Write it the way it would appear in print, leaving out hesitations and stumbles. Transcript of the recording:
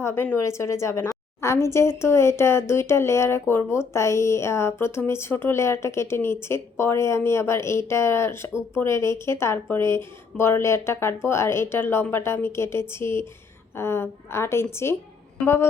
হবে, নড়ে চড়ে যাবে না। আমি যেহেতু এটা দুইটা লেয়ারে করব, তাই প্রথমে ছোট লেয়ারটা কেটে নিচ্ছি, পরে আমি আবার এইটার উপরে রেখে তারপরে বড় লেয়ারটা কাটবো। আর এটার লম্বাটা আমি কেটেছি 8 ইঞ্চি। লম্বা।